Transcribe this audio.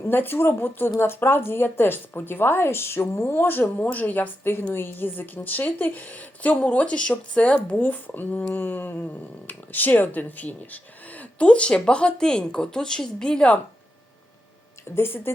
На цю роботу насправді я теж сподіваюся, що може я встигну її закінчити в цьому році, щоб це був ще один фініш. Тут ще багатенько, тут щось біля 10.